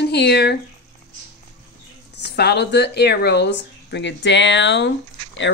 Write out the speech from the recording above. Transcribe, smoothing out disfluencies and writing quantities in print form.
Here, just follow the arrows, bring it down,